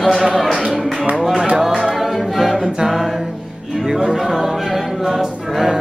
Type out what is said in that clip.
Oh, my darling Clementine, you were gone and lost forever.